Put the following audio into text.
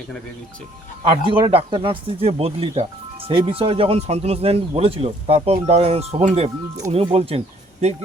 এখানে দিয়ে দিচ্ছে। আরজি করে ডাক্তার নার্সের যে বদলিটা, সেই বিষয়ে যখন শান্তনু সেন বলেছিল, তারপর শোভনদেব উনিও বলছেন যে।